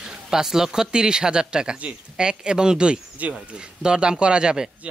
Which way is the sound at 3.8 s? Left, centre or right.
Centre.